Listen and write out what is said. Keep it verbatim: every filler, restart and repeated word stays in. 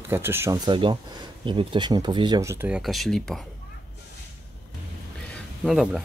Czyszczącego, żeby ktoś nie powiedział, że to jakaś lipa. No dobra.